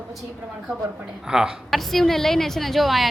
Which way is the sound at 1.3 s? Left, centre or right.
Centre.